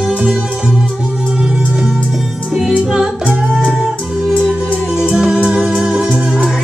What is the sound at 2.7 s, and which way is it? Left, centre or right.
Music, centre.